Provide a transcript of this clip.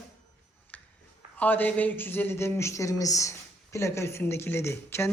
ADV 350'de müşterimiz plaka üstündeki LED'i kendi